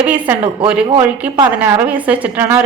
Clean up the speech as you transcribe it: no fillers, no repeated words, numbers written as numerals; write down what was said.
പീസുണ്ട്. ഒരു കോഴിക്ക് 16 പീസ് വെച്ചിട്ടാണ് അവർ.